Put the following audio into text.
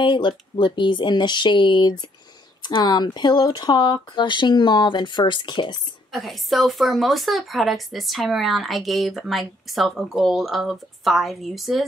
Lippies in the shades Pillow Talk, Blushing Mauve, and First Kiss. Okay, so for most of the products this time around, I gave myself a goal of 5 uses.